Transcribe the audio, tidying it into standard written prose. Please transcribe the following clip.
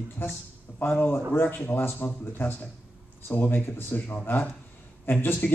Test, the final, we're actually in the last month of the testing, so we'll make a decision on that. And just to give